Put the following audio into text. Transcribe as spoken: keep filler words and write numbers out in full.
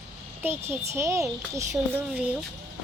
দেখেছেন কি সুন্দর ভিউ।